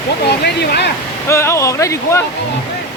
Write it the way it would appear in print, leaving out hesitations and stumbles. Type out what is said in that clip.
ยกออกเลยดีวะ เออเอาออกได้ดีกว่า เอาออกเลย